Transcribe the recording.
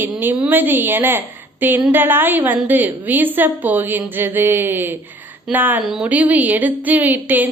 நிம்மதி என தென்றலாய் வந்து வீசப் போகின்றது. நான் முடிவு எடுத்து விட்டேன்.